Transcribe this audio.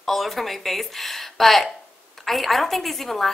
all over my face. But I don't think these even last.